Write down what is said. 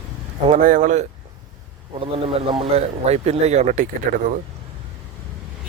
അങ്ങനെ ഞങ്ങൾ ഉടൻ തന്നെ നമ്മളെ വൈപ്പിനിലേക്കാണ് ടിക്കറ്റ് എടുത്തത്.